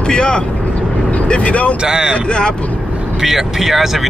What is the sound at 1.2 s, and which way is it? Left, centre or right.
Speech, left.